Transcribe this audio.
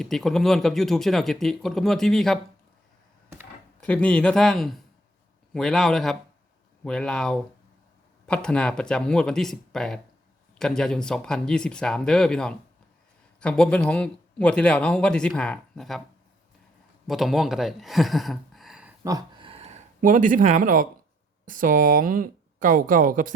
กิติคนคำนวณกับ YouTube Channel กิติคนคำนวณทีวีครับ คลิปนี้แนวทาง หวยลาวนะครับ หวยลาว พัฒนาประจำงวดวันที่ 18 กันยายน 2023 เด้อพี่น้อง ข้างบนเป็นของงวดที่แล้วเนาะวันที่ 15 นะครับ บ่ต้องมองก็ได้ เนาะ งวดวันที่ 15 มันออก 299 กับ